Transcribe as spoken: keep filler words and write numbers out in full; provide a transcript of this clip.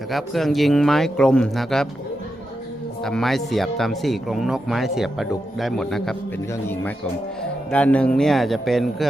นะครับเครื่องยิงไม้กลมนะครับ ทำไม้เสียบทำซี่กรงนกไม้เสียบปลาดุกได้หมดนะครับ เป็นเครื่องยิงไม้กลม ด้านหนึ่งเนี่ยจะเป็นเครื่อง